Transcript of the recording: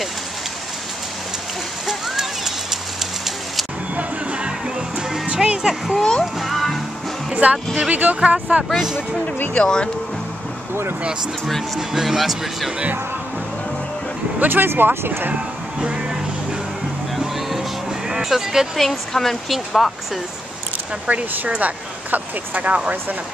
Trey, is that cool? Did we go across that bridge? Which one did we go on? We went across the bridge, the very last bridge down there. Which way is Washington? That way-ish. So it's good things come in pink boxes. I'm pretty sure that cupcakes I got was in a